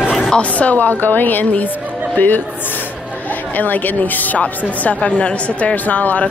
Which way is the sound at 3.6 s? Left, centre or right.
Left.